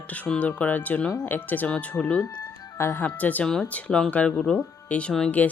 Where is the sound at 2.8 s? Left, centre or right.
Left.